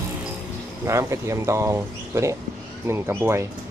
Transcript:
น้ำกระเทียมดองตัวนี้1กระบวย